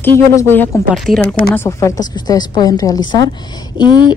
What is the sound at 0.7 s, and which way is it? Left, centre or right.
Speech, left.